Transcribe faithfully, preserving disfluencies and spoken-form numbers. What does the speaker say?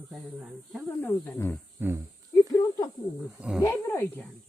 저거 농사. 응, 응. 이 필요 없다고. 내버려 이제.